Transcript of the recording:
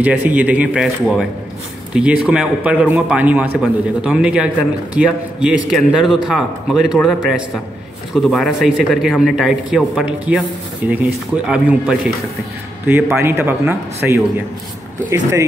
जैसे ये देखें प्रेस हुआ हुआ है, तो ये इसको मैं ऊपर करूँगा पानी वहाँ से बंद हो जाएगा। तो हमने क्या किया, ये इसके अंदर तो था मगर ये थोड़ा सा प्रेस था, इसको दोबारा सही से करके हमने टाइट किया, ऊपर किया, ये देखें इसको आप यूँ ऊपर खींच सकते हैं, तो ये पानी टपकना सही हो गया। तो इस तरीके।